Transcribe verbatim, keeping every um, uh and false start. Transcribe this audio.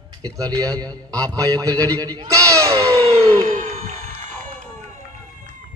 Kita lihat apa yang terjadi. Gol!